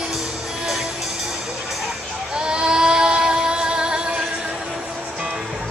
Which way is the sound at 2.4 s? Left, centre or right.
Centre.